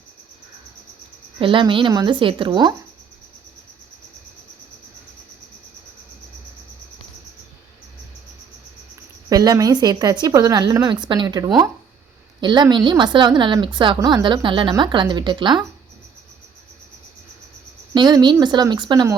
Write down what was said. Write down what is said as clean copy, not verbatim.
எல்லா மீனையும் நம்ம வந்து சேர்த்துருவோம். எல்லா மீனையும் சேர்த்தாச்சு. இப்போ வந்து நல்லா நம்ம மிக்ஸ் பண்ணி விட்டுடுவோம். எல்லா மீன்லேயும் மசாலா வந்து நல்லா மிக்ஸ் ஆகணும். அந்தளவுக்கு நல்லா நம்ம கலந்து விட்டுக்கலாம். நீங்கள் வந்து மீன் மசாலா மிக்ஸ் பண்ணும்.